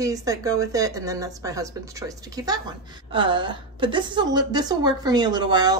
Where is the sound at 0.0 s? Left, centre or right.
Centre.